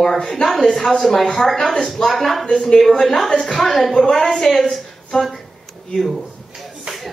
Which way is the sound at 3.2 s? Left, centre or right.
Left.